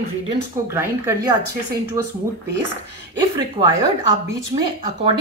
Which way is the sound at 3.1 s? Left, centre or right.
Centre.